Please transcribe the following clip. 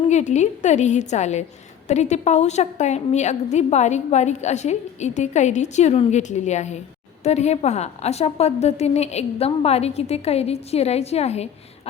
घेतली तरीही चालेल. तर इथे पाहू शकताय, मी अगदी बारीक बारीक अशी इथे कैरी चिरून घेतलेली आहे. तर हे पहा, अशा पद्धतीने एकदम बारीक इथे कैरी चिरायची आहे.